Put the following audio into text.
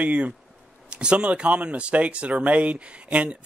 You some of the common mistakes that are made and